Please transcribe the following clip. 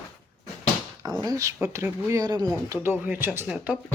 Але ж потребує ремонту. Довгий час не.